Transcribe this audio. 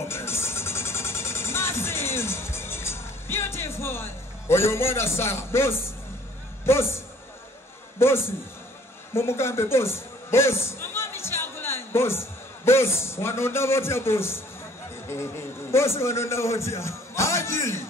Massive. Beautiful. Oyo omwana sa. Boss. Boss. Boss. Mumugambe boss. Boss. Omwami Kyagulanyi. Boss. Boss. Wano ndaba otya boss? Boss wano ndaba otya? Haji.